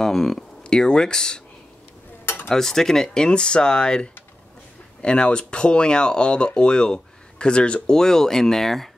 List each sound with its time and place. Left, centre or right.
0.0 s speech: centre
2.2 s cutlery: left
2.5 s speech: centre